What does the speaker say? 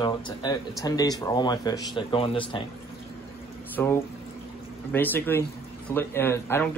So 10 days for all my fish that go in this tank. So basically, I don't.